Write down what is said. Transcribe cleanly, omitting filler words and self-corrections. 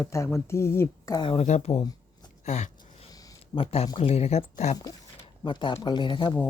ทางวันที่ 29 นะครับผม มาตามกันเลยนะครับ มาตามกันเลยนะครับผม